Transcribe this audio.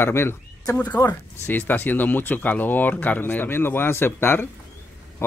Carmelo. Está mucho calor. Sí, está haciendo mucho calor, Carmelo. ¿También lo voy a aceptar?